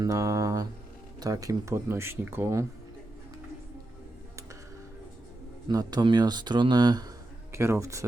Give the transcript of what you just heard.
Na takim podnośniku. Natomiast stronę kierowcy.